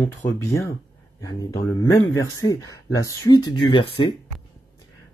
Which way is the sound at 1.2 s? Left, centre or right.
Centre.